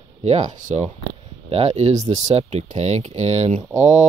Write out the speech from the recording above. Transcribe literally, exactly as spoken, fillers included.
Yeah, so that is the septic tank, and all